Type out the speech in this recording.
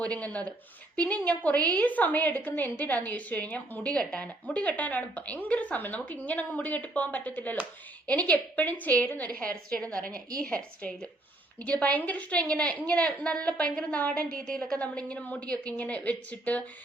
ഒരുങ്ങുന്നത്. പിന്നെ ഞാൻ കുറേ സമയം എടുക്കുന്ന എന്തിനാന്ന് ചോദിച്ചു കഴിഞ്ഞാൽ മുടി കെട്ടാനാണ് ഭയങ്കര സമയം. നമുക്ക് ഇങ്ങനെ അങ്ങ് മുടി കെട്ടി പോകാൻ പറ്റത്തില്ലല്ലോ. എനിക്ക് എപ്പോഴും ചേരുന്ന ഒരു ഹെയർ സ്റ്റൈൽ എന്ന് പറഞ്ഞാൽ ഈ ഹെയർ സ്റ്റൈല് എനിക്ക് ഭയങ്കര ഇഷ്ടം. ഇങ്ങനെ ഇങ്ങനെ നല്ല ഭയങ്കര നാടൻ രീതിയിലൊക്കെ നമ്മളിങ്ങനെ മുടിയൊക്കെ ഇങ്ങനെ വെച്ചിട്ട്.